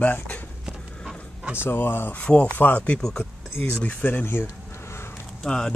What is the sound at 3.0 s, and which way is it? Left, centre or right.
Speech, centre.